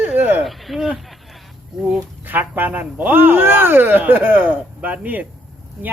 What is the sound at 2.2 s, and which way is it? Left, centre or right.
Speech, right.